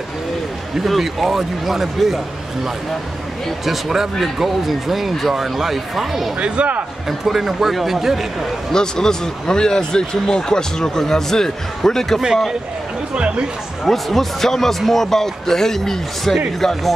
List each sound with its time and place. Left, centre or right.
0.7 s a man's voice: centre
6.4 s speech: right
7.1 s a man's voice: centre
8.7 s speech: centre
13.1 s speech: right
13.8 s a man's voice: centre